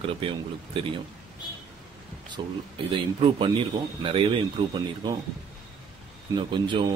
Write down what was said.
பார்க்குறப்பே உங்களுக்கு தெரியும். ஸோ இதை இம்ப்ரூவ் பண்ணியிருக்கோம், நிறையவே இம்ப்ரூவ் பண்ணியிருக்கோம். இன்னும் கொஞ்சம்.